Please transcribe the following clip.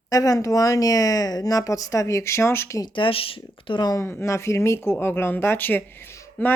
Ewentualnie na podstawie książki też, którą na filmiku oglądacie.